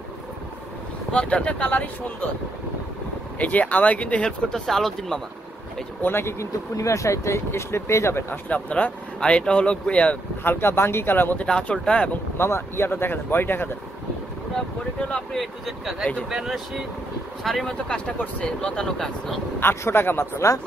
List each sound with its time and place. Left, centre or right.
1.1 s speech: left
3.3 s speech: left
4.5 s speech: centre
6.0 s speech: left
6.4 s speech: left
8.5 s speech: left
10.4 s speech: left
11.4 s speech: centre
12.4 s speech: left
15.0 s speech: left
15.3 s speech: centre
17.8 s speech: centre
19.6 s speech: left